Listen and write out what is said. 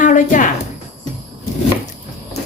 าวเลยจ้ะ